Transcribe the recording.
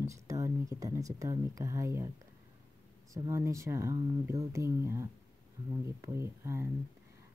Jud taon mi kita na jud taon mi kahayag. So mao ni siya ang building nga among gipuy-an.